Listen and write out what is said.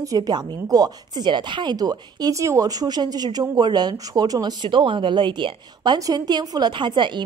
决表明过自己的态度，一句“我出生就是中国人”戳中了许多网友的泪点，完全颠覆了他在荧。